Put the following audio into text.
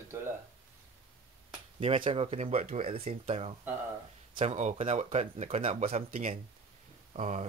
Betul lah. Dia macam kau kena buat tu at the same time tau. Macam oh, kau nak buat something kan. Oh.